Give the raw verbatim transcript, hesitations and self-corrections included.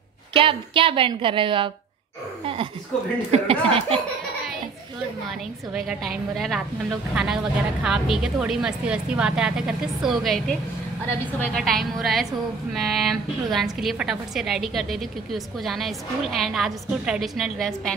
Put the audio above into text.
क्या क्या बैंड कर रहे हो आप? इसको बेंड करो ना। गुड मॉर्निंग, सुबह का टाइम हो रहा है। रात में हम लोग खाना वगैरह खा पी के थोड़ी मस्ती वस्ती बातें आते करके सो गए थे और अभी सुबह का टाइम हो रहा है। सो मैं रुद्रांश के लिए फटाफट से रेडी कर देती हूँ क्योंकि उसको जाना है स्कूल एंड आज उसको ट्रेडिशनल ड्रेस पहन।